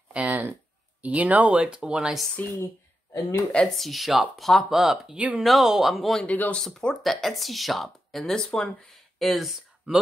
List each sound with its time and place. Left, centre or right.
0.1 s a sound: right
1.0 s speech: right
1.6 s speech: centre
2.4 s speech: left
3.1 s speech: left
3.6 s speech: centre
5.1 s speech: right
5.4 s speech: centre
6.2 s speech: left
6.6 s speech: centre
7.0 s speech: centre